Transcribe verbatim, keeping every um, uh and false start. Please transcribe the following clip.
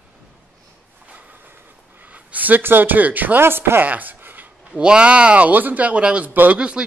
six oh two, trespass. Wow, wasn't that what I was bogusly